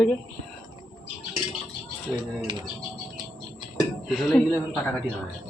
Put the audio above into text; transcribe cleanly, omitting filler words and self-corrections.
তাহলে এগুলো এখন কাটাকাটি হবে।